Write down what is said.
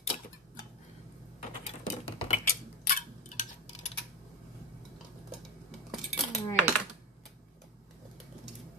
All right.